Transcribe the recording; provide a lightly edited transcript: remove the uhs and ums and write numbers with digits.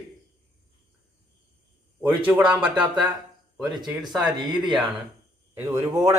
ഒഴിച്ചുകൂടാൻ പറ്റാത്ത ഒരു ചികിത്സാ രീതിയാണ് ഇത്. ഒരുപാട്.